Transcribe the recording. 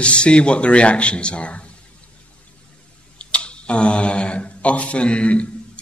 See what the reactions are. Often.